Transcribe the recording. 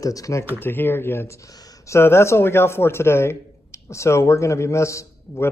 That's connected to here. Yeah. So that's all we got for today. So we're going to be mess.